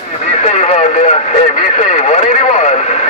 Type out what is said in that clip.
Be safe out there. Hey, be safe. 181.